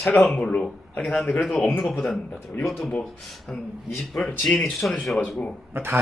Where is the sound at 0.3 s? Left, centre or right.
Left.